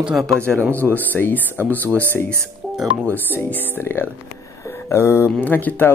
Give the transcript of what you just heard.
Rapaziada, amo vocês, amo vocês, amo vocês, tá ligado? Aqui tá.